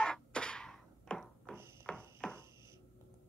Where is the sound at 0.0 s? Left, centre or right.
Centre.